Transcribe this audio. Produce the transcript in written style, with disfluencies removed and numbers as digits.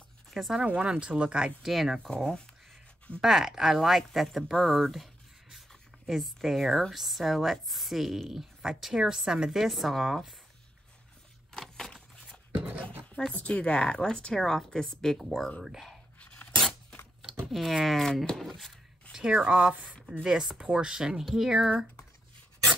Because I don't want them to look identical. But I like that the bird is there. So let's see. If I tear some of this off, let's do that. Let's tear off this big word. And tear off this portion here.